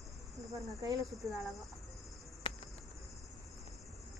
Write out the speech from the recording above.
இங்கே பாருங்க, கையில் சுற்றுது அழகா.